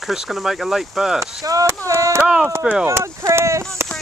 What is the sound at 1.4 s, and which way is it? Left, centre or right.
Speech, right.